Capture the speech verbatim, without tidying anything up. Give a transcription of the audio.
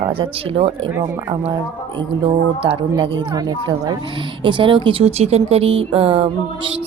পাওয়া যাচ্ছিল এবং আমার এগুলো দারুণ লাগে এই ধরনের ফ্লেভার। এছাড়াও কিছু চিকেন কারি।